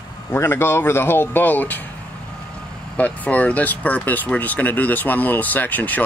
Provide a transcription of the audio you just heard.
We're going to go over the whole boat, but for this purpose, we're just going to do this one little section, show